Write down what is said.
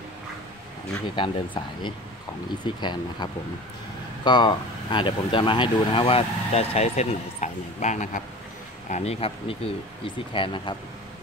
อันนี้คือการเดินสายของ Easy Can นะครับผม ก็เดี๋ยวผมจะมาให้ดูนะครับว่าจะใช้เส้นไหนสายไหนบ้างนะครับ นี่ครับนี่คือ Easy Can นะครับ